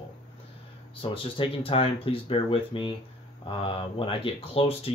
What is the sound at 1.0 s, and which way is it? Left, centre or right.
Speech, left.